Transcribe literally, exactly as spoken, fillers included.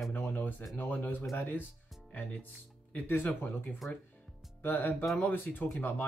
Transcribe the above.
No one knows that. No one knows where that is, and it's it, there's no point looking for it. But and, but I'm obviously talking about my.